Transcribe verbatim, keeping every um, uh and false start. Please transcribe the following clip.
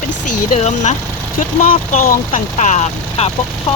เป็นสีเดิมนะ ชุดหม้อกรองต่างๆ ค่ะพวกท่อ